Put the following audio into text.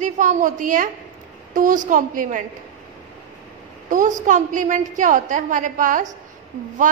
Form होती है two's complement. Two's complement क्या होता है हमारे पास?